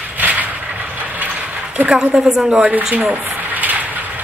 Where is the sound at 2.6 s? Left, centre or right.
Right.